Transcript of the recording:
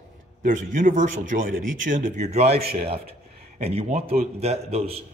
There's a universal joint at each end of your drive shaft, and you want those